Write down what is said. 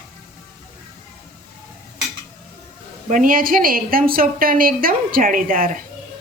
બન્યા છે ને એકદમ સોફ્ટ અને એકદમ જાળીદાર.